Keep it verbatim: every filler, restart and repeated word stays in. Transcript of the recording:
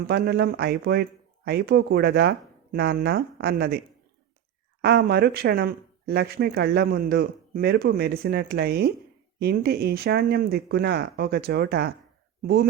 సంపన్నులం అయిపోయి అయిపోకూడదా నాన్న అన్నది. ఆ మరుక్షణం లక్ష్మి కళ్ళ ముందు మెరుపు మెరిసినట్లయి ఇంటి ఈశాన్యం దిక్కున ఒకచోట భూమి.